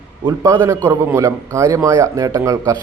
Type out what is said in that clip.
ഉൽപാദനക്കുറവ് മൂലം കാര്യമായ നേട്ടങ്ങൾ.